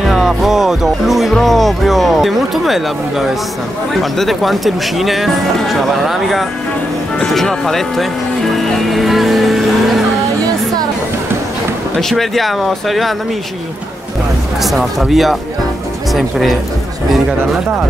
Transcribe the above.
La foto, lui proprio. È molto bella Budapest. Guardate quante lucine. C'è la panoramica. Metto vicino al paletto, eh. Non ci perdiamo, sto arrivando, amici. Questa è un'altra via, sempre dedicata al Natale.